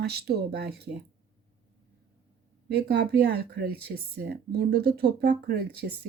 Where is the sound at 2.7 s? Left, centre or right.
Right.